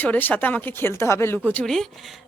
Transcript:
ওর সাথে আমাকে খেলতে হবে লুকোচুরি।